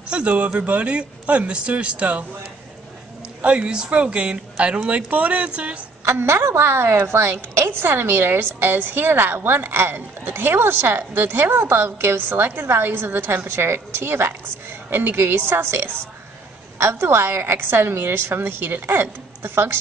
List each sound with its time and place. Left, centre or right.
0.1 s speech: right
3.4 s speech: right
6.0 s a woman's voice: right